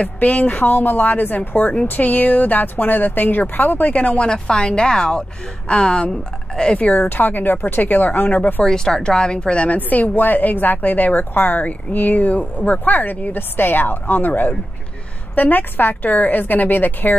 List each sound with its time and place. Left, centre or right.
0.0 s a woman's voice: left
4.3 s a woman's voice: centre
7.1 s a woman's voice: left
8.6 s a woman's voice: centre
9.8 s a woman's voice: left